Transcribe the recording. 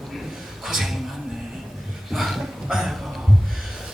고생이 많네. 아이고.